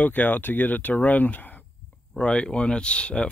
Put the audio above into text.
Choke out to get it to run right when it's at